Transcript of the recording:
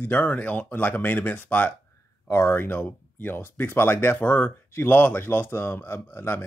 Dern on like a main event spot or, you know, big spot like that for her. She lost to not